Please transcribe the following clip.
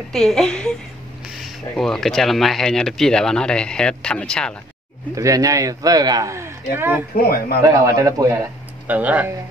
โอ้ ကစၢ်လၢမၤဟဲညါတပျံၤတၢ်ဘၣ်နီၤ ဟဲထးမဆၣ်လီၤ တပျံၤညါအံၤသၢဂၤ သၢဂၤဝဲတဲလၢပိာ်ယၤလဲၣ်.